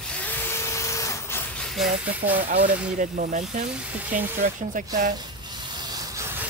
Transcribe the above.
Whereas before I would have needed momentum to change directions like that.